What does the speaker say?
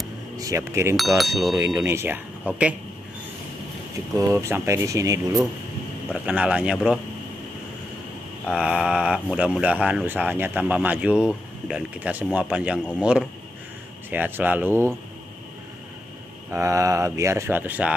Siap kirim ke seluruh Indonesia. Oke, cukup sampai di sini dulu perkenalannya bro. Mudah-mudahan usahanya tambah maju dan kita semua panjang umur, sehat selalu. Biar suatu saat.